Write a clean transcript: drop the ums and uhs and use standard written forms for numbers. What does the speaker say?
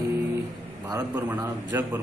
भारतभर म्हणा, जगभर.